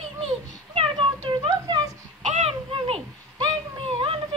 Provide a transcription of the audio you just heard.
Me. You gotta go through those guys and for me. They can be undefeated.